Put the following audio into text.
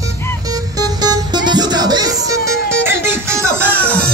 Y otra vez, el Big Papá.